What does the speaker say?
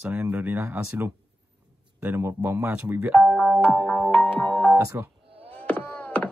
Slendrina Asylum. Đây là một bóng ma trong bệnh viện. Let's go.